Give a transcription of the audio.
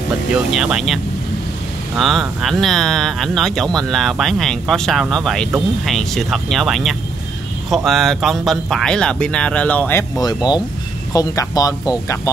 Bình Dương nha các bạn nha. Đó, ảnh nói chỗ mình là bán hàng có sao nói vậy, đúng hàng sự thật nha các bạn nha. Con bên phải là Pinarello F14 khung carbon, phù carbon.